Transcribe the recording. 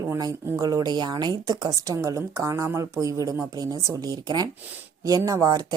உங்களுடைய அனைத்து கஷ்டங்களும் காணாமல் போய்விடும் அப்படின்னு சொல்லியிருக்கிறேன். என்ன வார்த்தை?